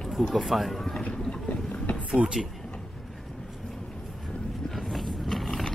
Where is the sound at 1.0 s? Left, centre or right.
Left.